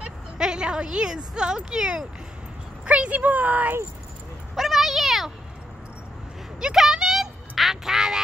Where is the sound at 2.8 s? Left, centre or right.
Centre.